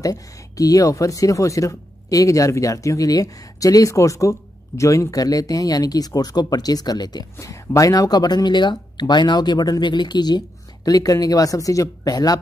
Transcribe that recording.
है कि ये ऑफर सिर्फ और सिर्फ 1000 विद्यार्थियों के लिए। चलिए इस कोर्स को ज्वाइन कर लेते हैं, यानी कि इस कोर्स को परचेज कर लेते हैं। बाय now का बटन मिलेगा, बाय now के बटन पे क्लिक कीजिए। क्लिक करने के बाद सबसे जो पहला